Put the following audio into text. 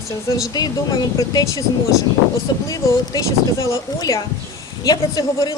Завжди думаємо про те, чи зможемо. Особливо те, що сказала Оля. Я про це говорила.